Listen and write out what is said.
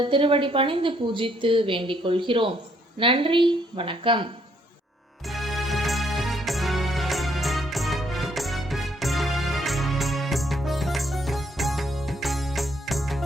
திருவடி பணிந்து பூஜித்து வேண்டிக் கொள்கிறோம். நன்றி, வணக்கம்.